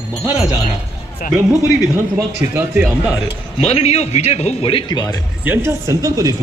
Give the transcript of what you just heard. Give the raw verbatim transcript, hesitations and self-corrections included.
महाराजा आला. ब्रह्मपुरी विधानसभा क्षेत्राचे आमदार माननीय विजय भाऊ वडेट्टीवार यांच्या संकल्पनेतून.